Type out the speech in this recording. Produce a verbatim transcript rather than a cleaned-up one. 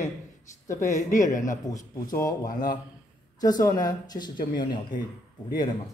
都被猎人呢捕捕捉完了，这时候呢，其实就没有鸟可以捕猎了嘛。